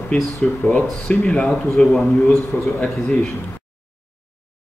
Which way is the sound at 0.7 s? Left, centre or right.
Centre.